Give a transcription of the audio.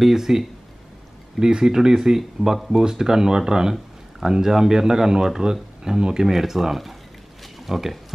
DC to DC buck boost കൺവേർട്ടറാണ്. 5 ആമ്പിയറിന്റെ converter ഞാൻ നോക്കി മേടിച്ചതാണ്. ഓക്കെ.